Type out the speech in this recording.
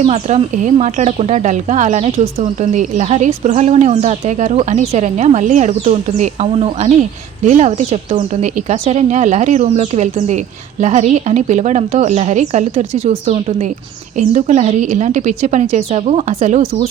మాత్రం ఏం మాట్లాడకుండా డల్గా అలానే చూస్తూ ఉంటుంది. లహరి స్పృహలోనే ఉందా అత్తయ్య గారు అని శరణ్య మళ్ళీ అడుగుతూ ఉంటుంది. అవును అని లీలావతి చెప్తూ ఉంటుంది. ఇక శరణ్య లహరి రూమ్లోకి వెళ్తుంది. లహరి అని పిలవడంతో లహరి కళ్ళు తెరిచి చూస్తూ ఉంటుంది. ఎందుకు లహరి ఇలాంటి పిచ్చి పని చేశావు? అసలు?